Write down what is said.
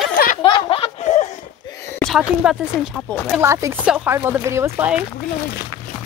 We're talking about this in chapel. We're laughing so hard while the video was playing. We're gonna like.